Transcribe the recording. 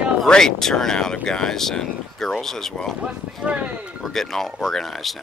Great turnout of guys and girls as well. We're getting all organized now.